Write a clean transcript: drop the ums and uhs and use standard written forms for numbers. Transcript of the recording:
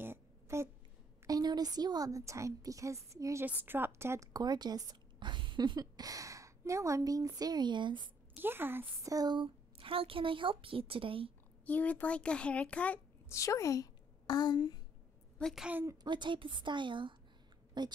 But I notice you all the time because you're just drop dead gorgeous. No, I'm being serious. Yeah, so how can I help you today? You would like a haircut? Sure. What type of style would